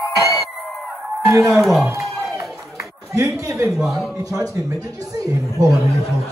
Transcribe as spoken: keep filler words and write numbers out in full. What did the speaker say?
You know what? You give him one. He tried to give me. Did you see him, poor little